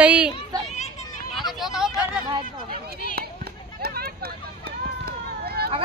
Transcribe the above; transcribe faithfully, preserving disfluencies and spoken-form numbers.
ताई.